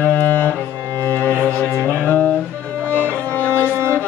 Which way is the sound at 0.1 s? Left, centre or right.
Left.